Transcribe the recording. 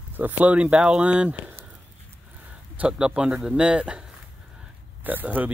So floating bowline tucked up under the net. Got the Hobie